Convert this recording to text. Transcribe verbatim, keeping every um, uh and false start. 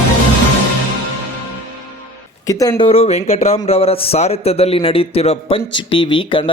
ಕಿತ್ತಂಡೂರು ವೆಂಕಟರಾಮ್ ರವರ ಸಾರಥ್ಯದಲ್ಲಿ ನಡೆಯುತ್ತಿರುವ punch TV Kannada.